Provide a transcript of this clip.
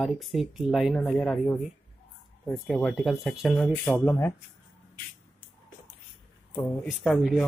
बारीक सी लाइन नज़र आ रही होगी, तो इसके वर्टिकल सेक्शन में भी प्रॉब्लम है। तो इसका वीडियो।